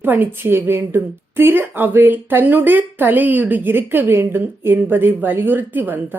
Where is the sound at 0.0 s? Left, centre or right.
Right.